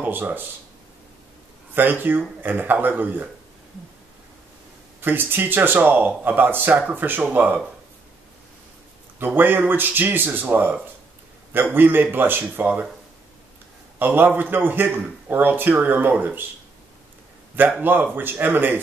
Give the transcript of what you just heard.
Us. Thank you and hallelujah. Please teach us all about sacrificial love, the way in which Jesus loved, that we may bless you, Father. A love with no hidden or ulterior motives. That love which emanates